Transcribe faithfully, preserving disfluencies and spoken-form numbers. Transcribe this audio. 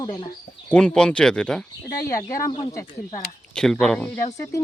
উঠে না। কোন পঞ্চায়েত এটা? এটা ইয়া গ্রাম পঞ্চায়েত খিলপাড়া। খিলপাড়া। এটা হচ্ছে তিন।